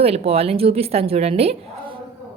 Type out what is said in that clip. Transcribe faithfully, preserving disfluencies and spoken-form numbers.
వెళ్ళిపోవాలి. నేను చూపిస్తాను చూడండి.